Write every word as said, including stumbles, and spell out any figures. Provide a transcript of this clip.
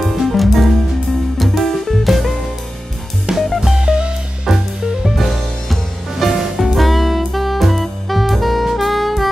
(no speech)